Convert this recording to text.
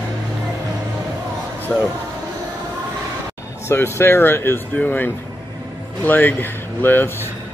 So Sarah is doing leg lifts.